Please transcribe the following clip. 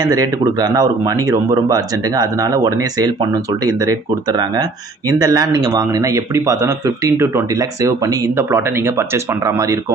இந்த ரேட்டு கொடுக்குறாருன்னா அவருக்கு மணி ரொம்ப ரொம்ப அர்ஜென்ட்டுங்க. அதனால உடனே சேல் பண்ணணும்னு சொல்லிட்டு இந்த ரேட் கொடுத்துட்றாங்க. இந்த லேண்ட் நீங்கள் வாங்கினீங்கன்னா எப்படி பார்த்தாலும் 15 to 20 lakhs save பண்ணி இந்த பிளாட்டை நீங்கள் பர்ச்சேஸ் பண்ணுற மாதிரி இருக்கும்.